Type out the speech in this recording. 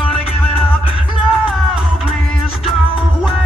Gonna give it up. No, please don't wait.